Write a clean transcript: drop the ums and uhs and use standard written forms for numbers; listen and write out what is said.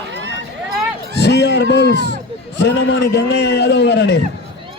CR bulls సేనమాని Gangaiah Yadav గారండి.